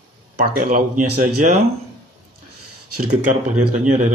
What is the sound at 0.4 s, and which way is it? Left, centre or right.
Speech, right.